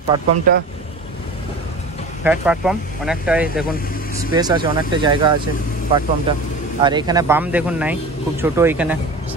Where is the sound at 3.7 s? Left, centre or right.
Left.